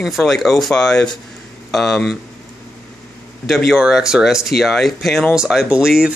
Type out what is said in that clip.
For like 05 WRX or STI panels, I believe.